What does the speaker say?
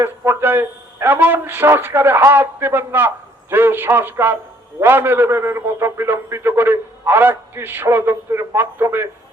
পর্যায়ে এমন সংস্কারে হাত দেবেন না যে সংস্কার 111-এর মতো বিলম্বিত করে আর একটি ষড়যন্ত্রের মাধ্যমে।